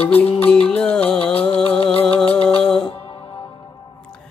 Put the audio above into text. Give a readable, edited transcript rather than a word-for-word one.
வெண்ணிலா.